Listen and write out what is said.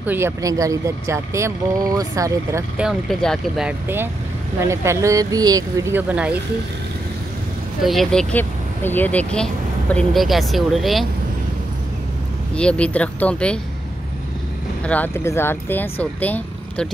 तो ये अपने घर इधर जाते हैं, बहुत सारे दरख्त हैं, उन पे जाके बैठते हैं। मैंने पहले भी एक वीडियो बनाई थी। तो ये देखें परिंदे कैसे उड़ रहे हैं। ये अभी दरख्तों पे रात गुजारते हैं, सोते हैं। तो।